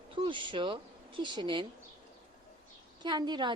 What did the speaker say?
Turşu kişinin kendi.